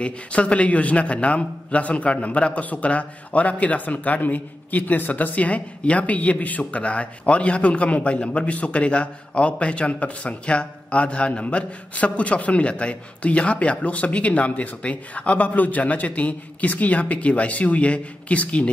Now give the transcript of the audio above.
सबसे पहले योजना का नाम, ration card number आपका शो करा और आपके राशन कार्ड में कितने सदस्य हैं यहाँ पे ये भी शो कर रहा है और यहाँ पे उनका मोबाइल नंबर भी शो करेगा और पहचान पत्र संख्या, आधार नंबर, सब कुछ ऑप्शन मिल जाता है। तो यहाँ पे आप लोग सभी के नाम देख सकते हैं। अब आप लोग जानना चाहते हैं किसकी यहाँ पे केवाईसी हुई है, किसकी नहीं।